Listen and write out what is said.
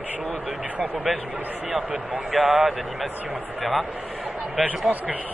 Choses, du franco-belge, mais aussi un peu de manga, d'animation, etc. Ben, je pense que